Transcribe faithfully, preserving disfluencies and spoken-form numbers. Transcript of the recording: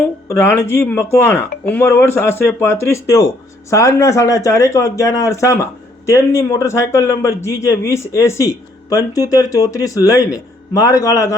રાણજી મકવાણા, ઉંમર વર્ષ આશરે પાંત્રીસ, તેઓ સાંજના સાડા ચારેક વાગ્યાના અરસામાં તેમની motorcycle number G જે વીસ એસી પંચોતેર ચોત્રીસ લઈને મારગાળા.